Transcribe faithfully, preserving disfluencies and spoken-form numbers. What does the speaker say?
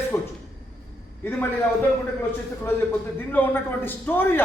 చేసుకోవచ్చు. ఇది మళ్ళీ ఇలా వద్దనుకుంటే క్లోజ్ చేస్తే క్లోజ్ అయిపోతుంది. దీనిలో ఉన్నటువంటి స్టోరేజ్.